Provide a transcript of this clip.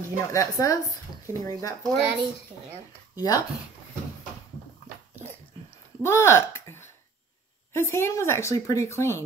You know what that says? Can you read that for us? Daddy's hand. Yep. Look! His hand was actually pretty clean.